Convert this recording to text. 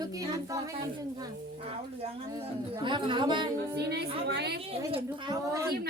กี้หันกล้องให้นิดนึงค่ะ ขาวเหลืองน้ำเงินเหลือง ขาวมา สีไหนสวย ได้เห็นทุกคน ทีม